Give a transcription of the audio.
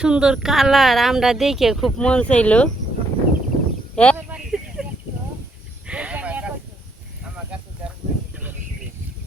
সুন্দর কালার, আমরা দেখে খুব মন চাইলো। আমার কাছে।